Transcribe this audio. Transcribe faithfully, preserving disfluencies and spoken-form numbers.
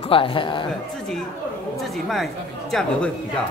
快。对，自己自己卖价格会比较好。